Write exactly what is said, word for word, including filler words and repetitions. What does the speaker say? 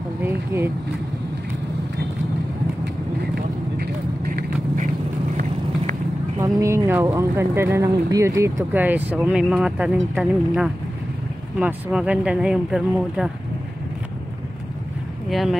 Paligid. Mamingaw, ang ganda na ng view dito guys. So may mga tanim-tanim na. Mas maganda na yung Bermuda. Yan, may